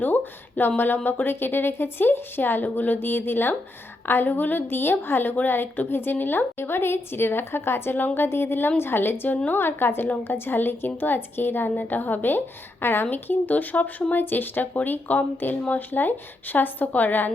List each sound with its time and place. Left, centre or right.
0.0 s a woman's voice: left